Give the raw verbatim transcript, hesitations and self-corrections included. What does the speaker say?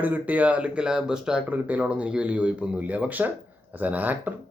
കിട്ടിയ അല്ലെങ്കിൽ ആ ബെസ്റ്റ് ആക്ടർ കിട്ടിയാലോടൊന്നും എനിക്ക് വലിയ യോജിപ്പൊന്നുമില്ല. പക്ഷേ as an actor.